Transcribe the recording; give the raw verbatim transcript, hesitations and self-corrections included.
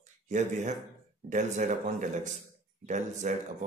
Here we have del z upon del x, del z upon.